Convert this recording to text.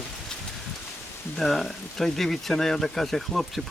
Да, той дивиться на його да каже: "Хлопці,